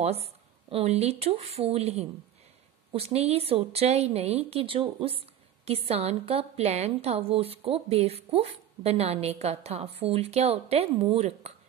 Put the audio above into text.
Was only to fool him. उसने ये सोचा ही नहीं कि जो उस किसान का प्लान था वो उसको बेवकूफ बनाने का था। फूल क्या होता है? मूर्ख।